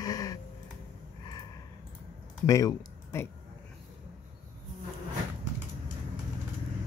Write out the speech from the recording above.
New. Next.